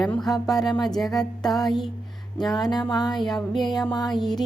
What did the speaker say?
ബ്രഹ്മപരമജഗത്തായി ജ്ഞാനമായി അവ്യയമായിരി.